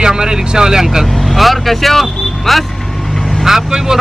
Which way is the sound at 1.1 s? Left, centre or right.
Centre.